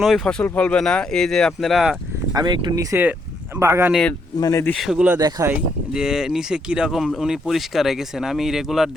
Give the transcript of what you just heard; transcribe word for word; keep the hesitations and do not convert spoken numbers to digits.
কোনোই ফসল ফলবে না। এই যে আপনারা, আমি একটু নিচে বাগানের মানে দৃশ্যগুলো দেখাই যে নিচে কীরকম উনি পরিষ্কার রেখেছেন। আমি রেগুলার।